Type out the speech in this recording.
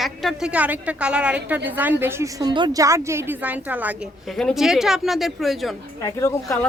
একটার থেকে আরেকটা কালার, আরেকটা ডিজাইন বেশি সুন্দর, যার যেই ডিজাইনটা লাগে, যেটা আপনাদের প্রয়োজন। একই রকম কালার।